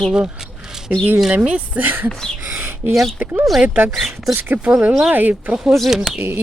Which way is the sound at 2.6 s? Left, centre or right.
Right.